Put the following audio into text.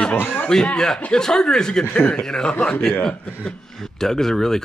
Yeah, it's hard to raise a good parent, you know. Yeah. Doug is a really